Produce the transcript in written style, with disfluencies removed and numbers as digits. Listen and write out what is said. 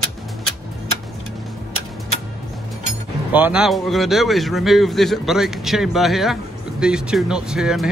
Right, now what we're going to do is remove this brake chamber here with these two nuts here and